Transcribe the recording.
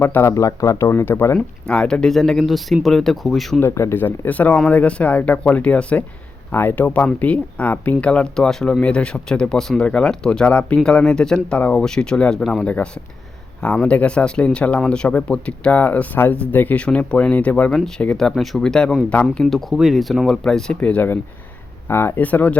তারা ব্ল্যাক কালারটাও নিতে পারেন। আর এটা ডিজাইনটা কিন্তু সিম্পলের ভিতরে খুবই সুন্দর একটা ডিজাইন। এছাড়াও আমাদের কাছে আরেকটা কোয়ালিটি আছে, আর এটাও পাম্পি পিঙ্ক কালার। তো আসলে মেয়েদের সবচেয়ে পছন্দের কালার। তো যারা পিঙ্ক কালার নিতে চান তারা অবশ্যই চলে আসবেন আমাদের কাছে। আমাদের কাছে আসলে ইনশাল্লাহ আমাদের সবাই প্রত্যেকটা সাইজ দেখে শুনে পরে নিতে পারবেন, সেক্ষেত্রে আপনার সুবিধা এবং দাম কিন্তু খুবই রিজনেবল প্রাইসে পেয়ে যাবেন। এছাড়াও।